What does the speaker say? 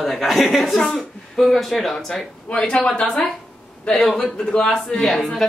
That guy. That's from Bungo Stray Dogs, right? What, you talking about Dazai? With the glasses? Yeah,